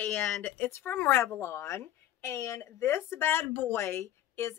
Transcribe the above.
And it's from Revlon. And this bad boy is